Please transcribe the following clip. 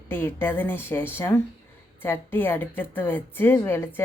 ഇട്ടതിന് ശേഷം ചട്ടി അടുപ്പത്ത് വെച്ച്.